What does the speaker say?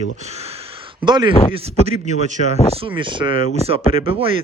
Далі із подрібнювача суміш уся перебивається.